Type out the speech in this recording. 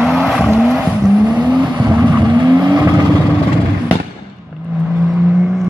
(no speech)